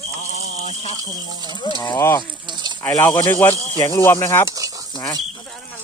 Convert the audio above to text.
อ๋อ ชอบคงงงเลย อ๋อ ไอเราก็นึกว่าเสียงรวมนะครับนะ